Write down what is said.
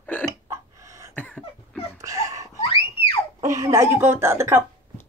Now you go with the other cup.